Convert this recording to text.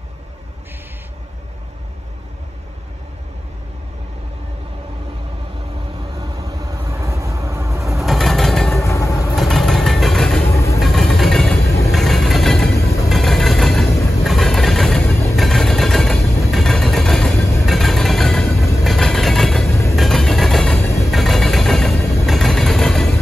(no speech)